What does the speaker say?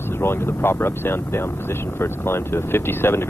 Is rolling to the proper up, down, down position for its climb to 57